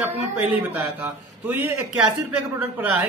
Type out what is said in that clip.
आपको मैं पहले ही बताया था। तो ये 81 रुपए का प्रोडक्ट पड़ा है।